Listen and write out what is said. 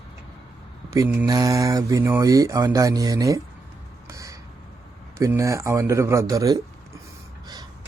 പിന്നെ ബിനോയ് അവന്റെ അനിയന്, പിന്നെ അവന്റെ ഒരു ബ്രദറ്.